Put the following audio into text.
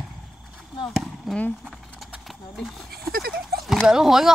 No. Ừ. Nó đi. Vì vậy nó hối.